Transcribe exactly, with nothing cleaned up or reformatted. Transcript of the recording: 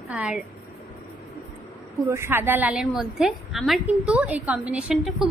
আর পুরো সাদা লালের মধ্যে আমার কিন্তু এই কম্বিনেশনটা খুব।